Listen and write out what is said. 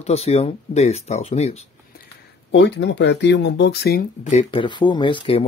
Exportación de Estados Unidos. Hoy tenemos para ti un unboxing de perfumes que hemos